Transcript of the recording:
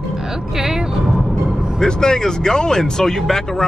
Okay. This thing is going. So you back around.